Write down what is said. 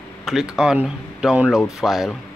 Click on download file.